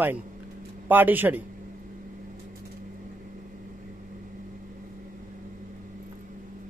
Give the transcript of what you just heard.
Fine party sari.